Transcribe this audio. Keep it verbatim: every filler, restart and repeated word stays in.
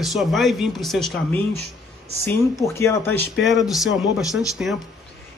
Pessoa vai vir para os seus caminhos, sim, porque ela está à espera do seu amor bastante tempo.